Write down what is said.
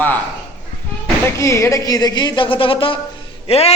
এটা কি, এটা কি দেখি, দেখো দেখো তো। এ।